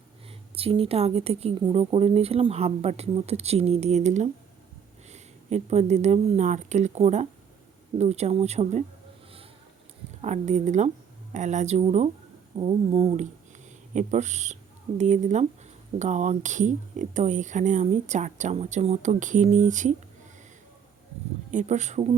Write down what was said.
চিনিটা আগে থেকে গুঁড়ো করে নিয়েছিলাম, হাফ বাটির মতো চিনি দিয়ে দিলাম। এরপর দিয়ে দিলাম নারকেল কোড়া 2 চামচ হবে, আর দিয়ে দিলাম এলাচ গুঁড়ো ও মৌরি। এরপর দিয়ে দিলাম গাওয়া ঘি। তো এখানে আমি 4 চামচের মতো ঘি নিয়েছি। এরপর শুকনো।